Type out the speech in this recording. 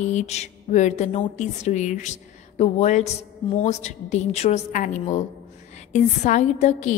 Cage where the notice reads, "The world's most dangerous animal." Inside the cage.